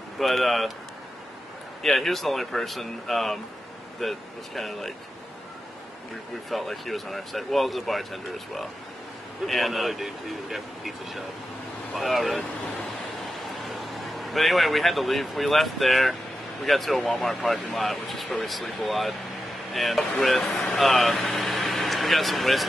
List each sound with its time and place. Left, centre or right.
0.2 s speech: centre
1.8 s speech: centre
6.5 s speech: centre
13.7 s speech: centre
21.4 s vehicle: centre